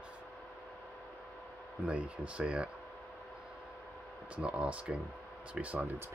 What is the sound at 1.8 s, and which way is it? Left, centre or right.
Speech, centre.